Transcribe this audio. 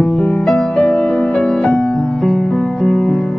(no speech)